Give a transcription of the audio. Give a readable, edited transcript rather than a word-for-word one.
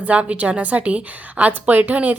जाब विचारण्यासाठी आज पैठण येथे.